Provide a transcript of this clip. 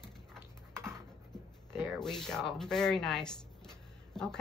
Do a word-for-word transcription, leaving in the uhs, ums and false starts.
There we go. Very nice. Okay.